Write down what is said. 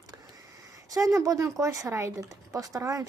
Сьогодні будемо когось рейдити. Постараємося.